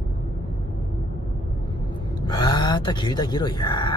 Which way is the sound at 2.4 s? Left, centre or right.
Centre.